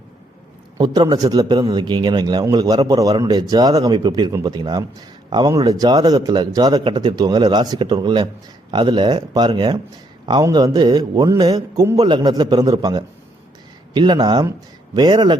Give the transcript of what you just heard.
உத்திரம் நட்சத்திரத்தில் பிறந்திருக்கீங்கன்னு வைங்களேன், உங்களுக்கு வரப்போகிற வரனுடைய ஜாதக அமைப்பு எப்படி இருக்குன்னு பார்த்தீங்கன்னா, அவங்களோட ஜாதகத்தில் ஜாதக கட்டத்தை எடுத்துக்கோங்க, இல்லை ராசி கட்டவங்கல்ல, அதில் பாருங்கள், அவங்க வந்து ஒன்று கும்ப லக்னத்தில் பிறந்திருப்பாங்க, இல்லைன்னா வேறு.